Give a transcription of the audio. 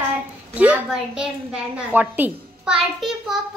Birthday banner. Potty. Party.